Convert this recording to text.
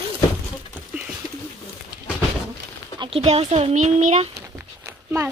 Aquí te vas a dormir, mira. Más.